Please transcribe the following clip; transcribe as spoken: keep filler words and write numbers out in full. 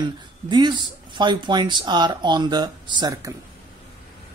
These five points are on the circle.